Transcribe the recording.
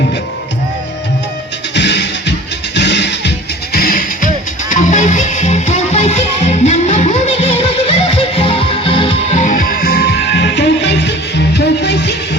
4 5 6 4 5 6, ನಮ್ಮ ಭೂಮಿಗೆ ಋತುಗಳು 6. 4 5 6 4 5 6.